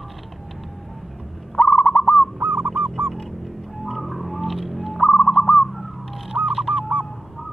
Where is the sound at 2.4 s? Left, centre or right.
Right.